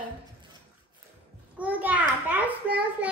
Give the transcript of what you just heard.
Look at that smells.